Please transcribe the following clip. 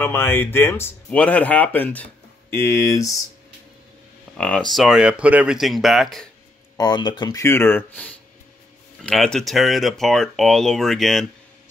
Of my DIMMs. What had happened is, sorry, I put everything back on the computer. I had to tear it apart all over again.